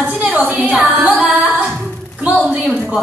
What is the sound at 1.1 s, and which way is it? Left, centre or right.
Speech, centre.